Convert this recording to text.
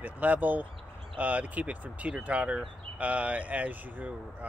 It level to keep it from teeter-totter as you